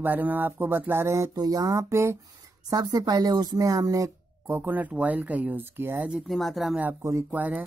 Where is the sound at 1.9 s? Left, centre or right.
Right.